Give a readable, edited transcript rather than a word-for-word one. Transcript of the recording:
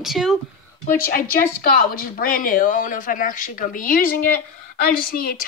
2, which I just got, which is brand new. I don't know if I'm actually going to be using it. I just need to